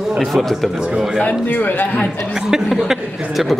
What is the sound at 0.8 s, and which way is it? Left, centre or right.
Speech, centre.